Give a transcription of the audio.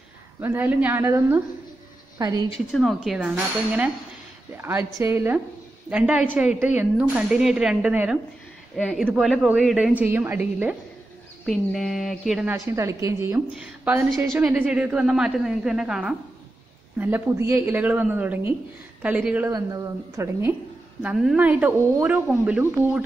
അപ്പോൾ എന്തായാലും ഞാനതൊന്ന് പരീക്ഷിച്ച് നോക്കിയതാണ്. അപ്പോൾ ഇങ്ങനെ ആഴ്ചയിൽ രണ്ടാഴ്ചയായിട്ട് എന്നും കണ്ടിന്യൂ ആയിട്ട് 2 നേരം ഇതുപോലെ പുകയിടുകയും ചെയ്യും അടിയിൽ, പിന്നെ കീടനാശിനി തളിക്കുകയും ചെയ്യും. അപ്പോൾ അതിനുശേഷം എന്റെ ചെടികൾക്ക് വന്ന മാറ്റം നിങ്ങൾക്ക് തന്നെ കാണാം. നല്ല പുതിയ ഇലകൾ വന്നു തുടങ്ങി, തളിരുകൾ വന്നു തുടങ്ങി, നന്നായിട്ട് ഓരോ കൊമ്പിലും പൂവിട്ട്.